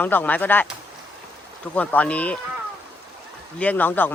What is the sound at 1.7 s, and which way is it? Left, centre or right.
Speech, centre.